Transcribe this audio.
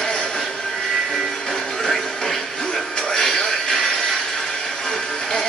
All right, I got it.